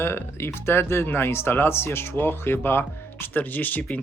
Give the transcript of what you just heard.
I wtedy na instalację szło chyba 45.